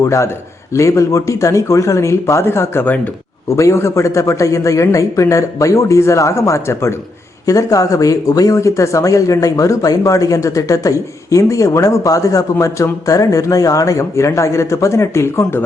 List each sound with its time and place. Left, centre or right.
0.0 s speech: left
3.5 s speech: left